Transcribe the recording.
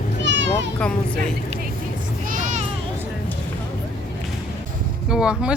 Мокка музей. О, ми